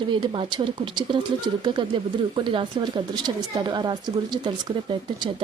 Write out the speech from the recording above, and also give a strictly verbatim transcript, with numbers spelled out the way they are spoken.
ఇరవై ఐదు మార్చి వరకు వృశ్చిక రాశిలో చురుగ్గా కదిలే బుధుడు కొన్ని రాశుల వరకు అదృష్టాన్ని ఇస్తాడు. ఆ రాశి గురించి తెలుసుకునే ప్రయత్నం చేద్దాం.